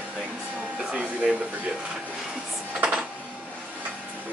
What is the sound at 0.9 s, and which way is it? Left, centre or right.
Speech, right.